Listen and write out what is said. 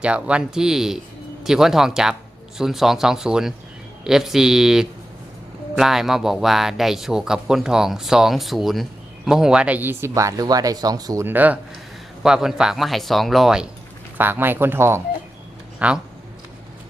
จะวันที่ที่คนทองจับ 0220 FC ไลน์มาบอกว่าได้โชคกับคนทอง 20บ่ฮู้ว่าได้ 20 บาทหรือว่าได้ 20 เด้อ ว่าเพิ่นฝากมาให้200ฝากมาให้คนทอง เอา